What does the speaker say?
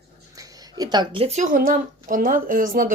І так, для цього нам знадобиться.